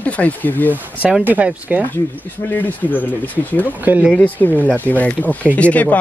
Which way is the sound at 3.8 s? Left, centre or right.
Right.